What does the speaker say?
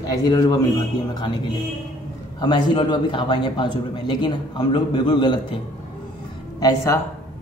ऐसी लॉलीपॉप मिल पाती है हमें खाने के लिए। हम ऐसी लॉलीपॉप भी खा पाएंगे 5 रुपये में, लेकिन हम लोग बिल्कुल गलत थे। ऐसा।